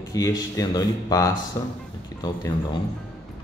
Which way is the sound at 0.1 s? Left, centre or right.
Centre.